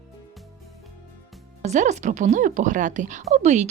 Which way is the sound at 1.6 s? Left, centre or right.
Centre.